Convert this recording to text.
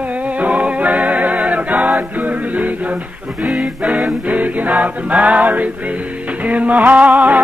So glad I got good religion, my feet been taken out to my feet. In my heart.